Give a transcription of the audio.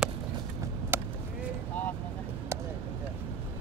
あー、すいません。